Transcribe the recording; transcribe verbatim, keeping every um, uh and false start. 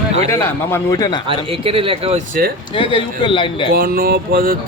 ওইটা না মামা, আমি ওইটা না। আর এখানে লেখা হচ্ছে এই যে উপরের লাইনটা। গণপ্রজাতন্ত্রী।